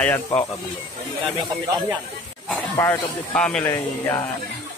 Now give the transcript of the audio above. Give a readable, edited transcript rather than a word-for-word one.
Ayan po. Part of the family. Yan.